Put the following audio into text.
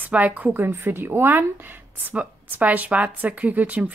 Zwei Kugeln für die Ohren, zwei schwarze Kügelchen.